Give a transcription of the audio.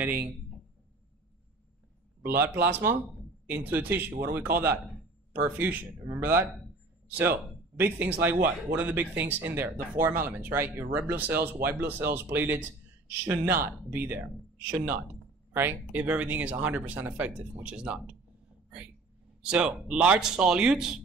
Getting blood plasma into the tissue. What do we call that? Perfusion. Remember that? So big things like what? What are the big things in there? The foreign elements, right? Your red blood cells, white blood cells, platelets should not be there. Should not, right? If everything is 100% effective, which is not, right? So large solutes.